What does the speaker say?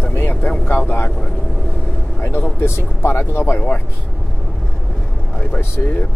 Também até um carro da Acura. Aí nós vamos ter 5 paradas em Nova York. Aí vai ser.